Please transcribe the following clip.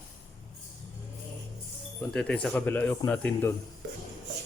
Punta tayo sa kabila, i-off natin doon.